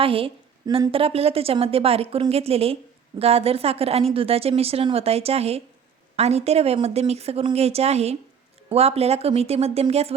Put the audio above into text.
आहे. नंतर आपल्याला त्याच्यामध्ये बारीक करून घेतलेले गाजर, साखर आणि दुधाचे मिश्रण वतायचे आहे आणि ते रव्यामध्ये मिक्स करून घ्यायचे आहे व आपल्याला कमी ते मध्यम गॅसवर.